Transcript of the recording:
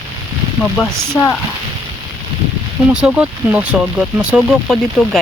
Mabasa. Kung musugot, musugot, musugot ko dito, guys.